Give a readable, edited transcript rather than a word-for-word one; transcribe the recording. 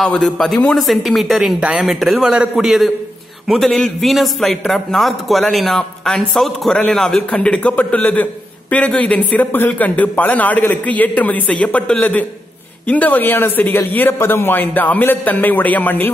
அதாவது 13 சென்டிமீட்டர் இன் டயமீட்டரில் வளரக்கூடியது. முதலில் Venus fly trap North Carolina and South கரோலினாவில் கண்டெடுக்கப்பட்டுள்ளது. பிறகு இதன் சிறப்புகள் கண்டு பல நாடுகளுக்கு ஏற்றுமதி செய்யப்பட்டுள்ளது. இந்த வகையான செடிகள் ஈரப்பதம் வாய்ந்த அமிலத்தன்மை உடைய மண்ணில்.